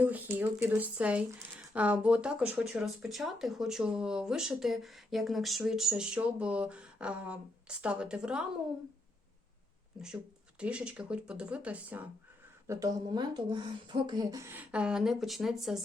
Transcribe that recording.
Hill під ось цей. Бо також хочу розпочати, хочу вишити якнайшвидше, щоб ставити в раму, щоб трішечки хоч подивитися до того моменту, поки не почнеться.